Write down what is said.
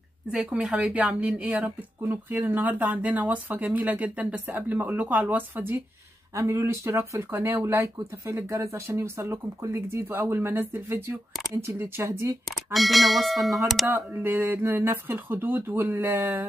ازيكم يا حبايبي، عاملين إيه؟ يا رب تكونوا بخير. النهارده عندنا وصفه جميلة جدا، بس قبل ما أقول لكم على الوصفة دي اعملوا لي اشتراك في القناة ولايك وتفعيل الجرس عشان يوصل لكم كل جديد، وأول ما انزل فيديو انت اللي تشاهديه. عندنا وصفه النهارده لنفخ الخدود.